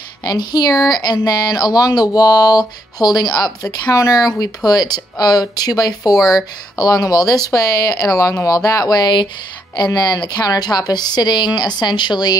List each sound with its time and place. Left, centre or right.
0.2 s speech: left
3.6 s speech: left
4.6 s a woman's voice: left
9.8 s a woman's voice: left